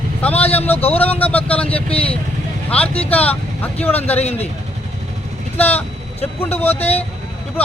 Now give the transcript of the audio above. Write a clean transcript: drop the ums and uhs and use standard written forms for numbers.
సమాజంలో గౌరవంగా బతకాలని చెప్పి ఆర్థిక హక్కు ఇవ్వడం జరిగింది. ఇట్లా చెప్పుకుంటూ పోతే ఇప్పుడు.